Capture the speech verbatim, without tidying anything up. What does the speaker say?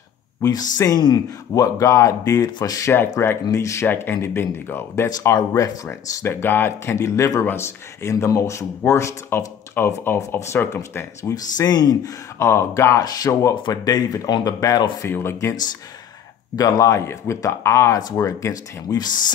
We've seen what God did for Shadrach, Meshach, and Abednego. That's our reference, that God can deliver us in the most worst of, of, of, of circumstance. We've seen uh, God show up for David on the battlefield against Goliath, with the odds were against him. We've